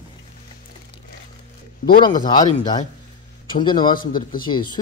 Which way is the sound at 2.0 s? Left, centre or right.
Centre.